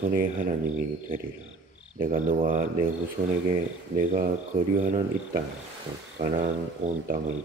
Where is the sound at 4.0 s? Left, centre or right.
Right.